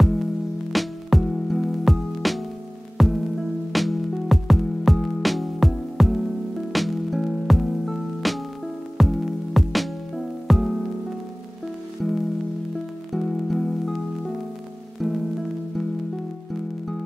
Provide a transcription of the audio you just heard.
(no speech)